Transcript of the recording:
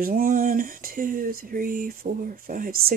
There's 1, 2, 3, 4, 5, 6.